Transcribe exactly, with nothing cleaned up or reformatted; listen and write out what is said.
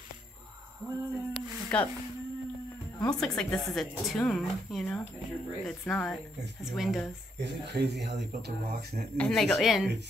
Look up. Almost looks like this is a tomb, you know? But it's not. It has windows. Isn't it crazy how they built the rocks? And, it, And they go in. It's